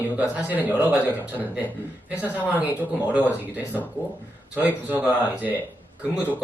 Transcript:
이유가 사실은 여러 가지가 겹쳤는데 회사 상황이 조금 어려워지기도 했었고 저희 부서가 이제 근무 조건.